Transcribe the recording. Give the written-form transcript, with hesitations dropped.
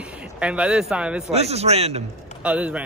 And by this time, it's like... This is random. Oh, this is random.